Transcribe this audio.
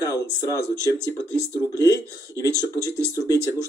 Аккаунт сразу, чем типа 300 рублей, и ведь, чтобы получить 300 рублей, тебе нужно